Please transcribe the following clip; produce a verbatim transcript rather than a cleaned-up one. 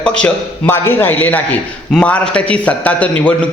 पक्ष मागे राहिले नाही. महाराष्ट्राची सत्ता तर निवडणुकीत.